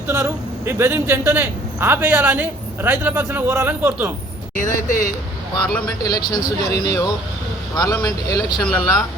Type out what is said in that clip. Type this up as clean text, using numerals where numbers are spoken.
ఈ బెదిరించి వెంటనే ఆపేయాలని రైతుల పక్షాన కోరాలని కోరుతున్నాం. ఏదైతే పార్లమెంట్ ఎలక్షన్స్ జరిగినాయో పార్లమెంట్ ఎలక్షన్లల్లో.